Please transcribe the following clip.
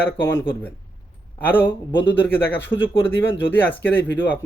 Comment করবেন, আরও বন্ধুদেরকে দেখার সুযোগ করে দিবেন। যদি আজকের এই ভিডিও।